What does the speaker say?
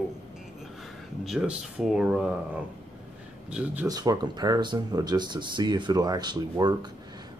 Just for comparison, or just to see if it'll actually work,